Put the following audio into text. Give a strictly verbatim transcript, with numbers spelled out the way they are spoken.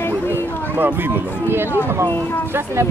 Mom, leave him alone. Yeah, leave him alone. Stressing that.